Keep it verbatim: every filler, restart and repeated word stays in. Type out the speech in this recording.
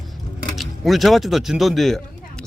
우리 처갓집도 진도인데.